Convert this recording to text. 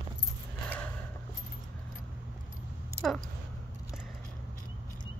Oh.